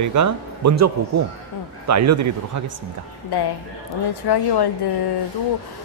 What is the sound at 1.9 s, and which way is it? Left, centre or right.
Speech, right.